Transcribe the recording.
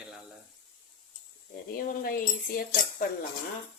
பெரிய வெங்காயம் ஈஸியாக கட் பண்ணலாம்.